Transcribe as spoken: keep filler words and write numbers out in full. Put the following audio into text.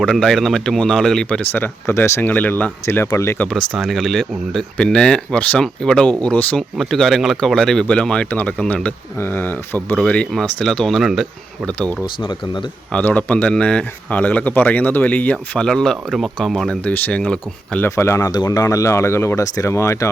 ഇവിടെ ഉണ്ടായിരുന്ന മറ്റു മൂന്നാളുകൾ ഈ പരിസര പ്രദേശങ്ങളിലുള്ള ചില പള്ളി ഖബർസ്ഥാനുകളിൽ ഉണ്ട്. പിന്നെ വർഷം ഇവിടെ ഉറൂസും മറ്റു കാര്യങ്ങളൊക്കെ വളരെ വിപുലമായിട്ട് നടക്കുന്നുണ്ട്. ഫെബ്രുവരി മാസത്തിലാണ് തോന്നുന്നുണ്ട് ഇവിടുത്തെ ഉറൂസ് നടക്കുന്നത്. അതോടൊപ്പം തന്നെ ആളുകളൊക്കെ പറയുന്നത് വലിയ ഫലമുള്ള ഒരു മക്കാമാണ്, എന്ത് വിഷയങ്ങൾക്കും നല്ല ഫലമാണ്. അതുകൊണ്ടാണല്ലോ ആളുകൾ ഇവിടെ സ്ഥിരമായിട്ട്.